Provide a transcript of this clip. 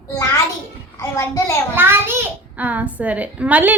Lorry అది వడ్డలేమో lorry. సరే మళ్ళీ.